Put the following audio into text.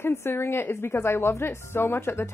Considering it is because I loved it so much at the